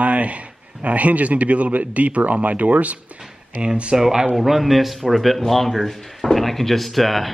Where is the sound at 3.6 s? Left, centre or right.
Right; by 7.3 s centre.